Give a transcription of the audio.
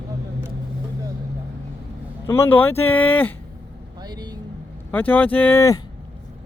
좀만 더 화이팅! 파이팅. 화이팅 화이팅!